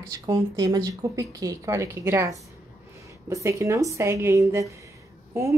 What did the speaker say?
Com o tema de cupcake, olha que graça. Você que não segue ainda o